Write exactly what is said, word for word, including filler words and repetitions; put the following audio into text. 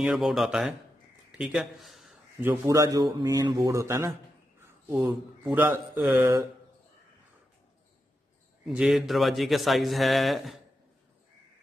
Near about आता है, ठीक है। जो पूरा जो मेन बोर्ड होता है ना, वो पूरा ये दरवाजे का साइज है।